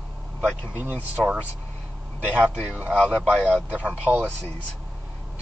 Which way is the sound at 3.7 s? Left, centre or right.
Centre.